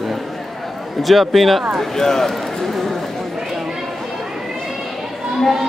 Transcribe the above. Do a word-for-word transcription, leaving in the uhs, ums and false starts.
Good job, Peanut. Good job.